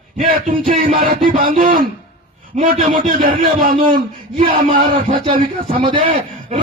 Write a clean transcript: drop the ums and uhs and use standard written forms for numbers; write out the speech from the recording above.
हे तुमचे इमारती बांधून, मोठे मोठे धरणे बांधून या महाराष्ट्राच्या विकासामध्ये.